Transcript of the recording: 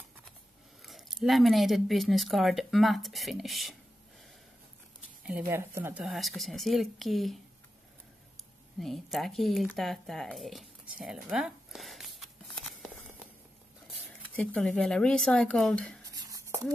Laminated Business Card Matte Finish. Eli verrattuna tuohon äskeiseen silkkiin, niin tää kiiltää, tää ei. Selvä. Sitten oli vielä Recycled.